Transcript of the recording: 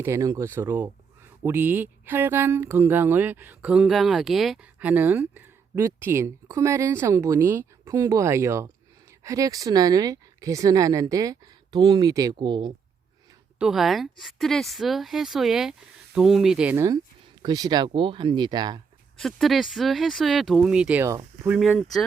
되는 것으로 우리 혈관 건강을 건강하게 하는 루틴, 쿠마린 성분이 풍부하여 혈액순환을 개선하는 데 도움이 되고 또한 스트레스 해소에 도움이 되는 것이라고 합니다. 스트레스 해소에 도움이 되어 불면증,